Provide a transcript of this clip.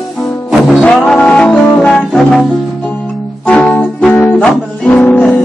Krabbel lekker op, dan belief.